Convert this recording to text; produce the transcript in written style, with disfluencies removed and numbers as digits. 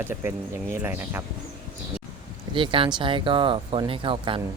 จะเป็นอย่างนี้เลยนะครับ วิธีการใช้ก็คนให้เข้ากัน